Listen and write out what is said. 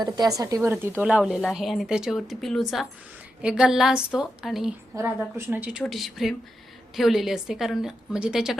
तर त्यासाठी वरती तो लावलेला आहे आणि त्याच्यावरती पिलूचा एक गल्ला असतो आणि राधाकृष्णाची छोटीशी फ्रेम ठेवलेली असते, कारण म्हणजे त्याच्याकडे.